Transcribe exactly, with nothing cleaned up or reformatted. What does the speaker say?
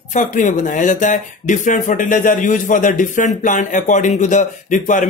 Factory में बनाया जाता है। Different fertilizer use for the different plant according to the requirement.